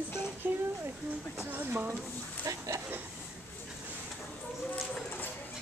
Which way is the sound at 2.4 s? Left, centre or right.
Right.